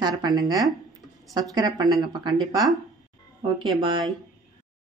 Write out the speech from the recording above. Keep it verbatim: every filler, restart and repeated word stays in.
Share பண்ணுங்கள், subscribe பண்ணுங்கப்பா கண்டிப்பாக. ஓகே, பாய்.